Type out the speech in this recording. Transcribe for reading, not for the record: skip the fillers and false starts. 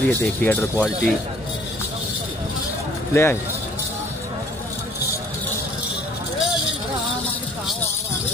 ये देखिए अडर क्वालिटी ले आए।